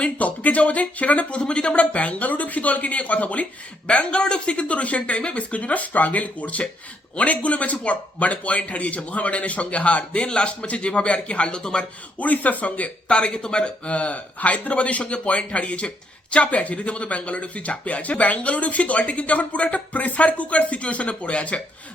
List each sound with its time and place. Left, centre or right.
0.0 s speech: left
1.4 s speech: left
3.8 s speech: left
12.2 s speech: left
13.1 s speech: left